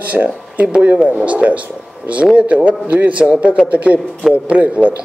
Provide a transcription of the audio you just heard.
І бойове мистецтво. Розумієте? От дивіться, наприклад, такий приклад.